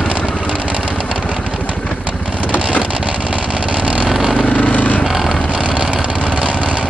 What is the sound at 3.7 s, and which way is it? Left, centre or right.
Vehicle, right.